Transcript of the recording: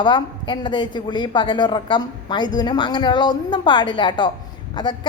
എണ്ണ തേച്ച് കുളി, പകലുറക്കം, മൈഥുനം അങ്ങനെയുള്ള ഒന്നും പാടില്ല കേട്ടോ. അതൊക്കെ.